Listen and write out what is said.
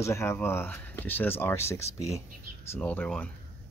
Doesn't have just says R6B. It's an older one.